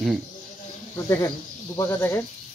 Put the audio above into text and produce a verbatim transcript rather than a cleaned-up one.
তো দেখেন দুপাকা দেখেন।